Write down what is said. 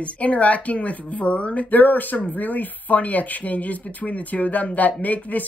Interacting with Verne, there are some really funny exchanges between the two of them that make this